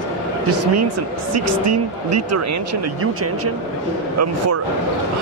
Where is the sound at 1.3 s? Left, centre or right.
Right.